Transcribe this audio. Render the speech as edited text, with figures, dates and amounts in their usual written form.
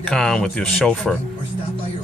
Con with your chauffeur.